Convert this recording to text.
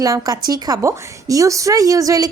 কাচ্চি খাবো। ইউসরা ইউজুয়ালি।